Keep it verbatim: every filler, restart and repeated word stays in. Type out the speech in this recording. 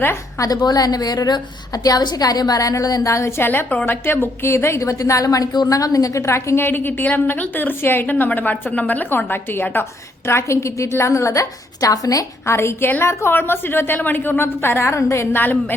അതുപോലെ തന്നെ വേറൊരു അത്യാവശ്യ കാര്യം പറയാനുള്ളത് എന്താണെന്ന് വെച്ചാൽ, പ്രോഡക്റ്റ് ബുക്ക് ചെയ്ത് ഇരുപത്തിനാല് മണിക്കൂറിനകം നിങ്ങൾക്ക് tracking I D കിട്ടിയില്ലെന്നുണ്ടെങ്കിൽ തീർച്ചയായിട്ടും നമ്മുടെ വാട്സപ്പ് നമ്പറിൽ കോൺടാക്ട് ചെയ്യാം കേട്ടോ. ട്രാക്കിംഗ് കിട്ടിയിട്ടില്ല എന്നുള്ളത് സ്റ്റാഫിനെ അറിയിക്കുക. എല്ലാവർക്കും ഓൾമോസ്റ്റ് ഇരുപത്തിനാല് മണിക്കൂറിനകത്ത് തരാറുണ്ട്. എന്നാലും.